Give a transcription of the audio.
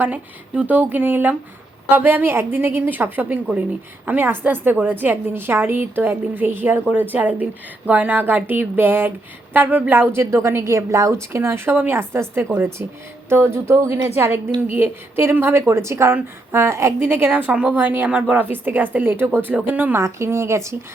দোকানে জুতোও কিনে নিলাম। তবে আমি একদিনে কিন্তু সব শপিং করিনি, আমি আস্তে আস্তে করেছি। একদিন শাড়ি, তো একদিন ফেসিয়াল করেছি, আর একদিন গয়নাগাটি, ব্যাগ, তারপর ব্লাউজের দোকানে গিয়ে ব্লাউজ কেনা, সব আমি আস্তে আস্তে করেছি। তো জুতোও কিনেছি আরেকদিন গিয়ে, তো এরমভাবে করেছি, কারণ একদিনে কেনা সম্ভব হয়নি। আমার বর অফিস থেকে আসতে লেটও করছিলো, ওই জন্য মাকে নিয়ে গেছি।